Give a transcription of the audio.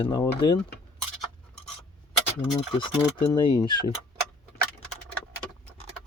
На один і натиснути на інший.